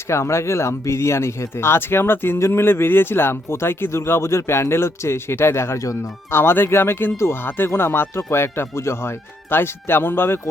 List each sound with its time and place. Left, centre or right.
0.1 s speech: left
5.8 s speech: left
6.3 s speech: left